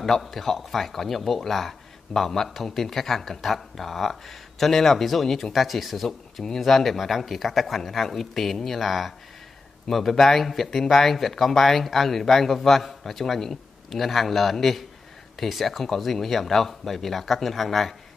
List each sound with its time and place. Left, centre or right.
0.0 s speech: centre
6.0 s speech: centre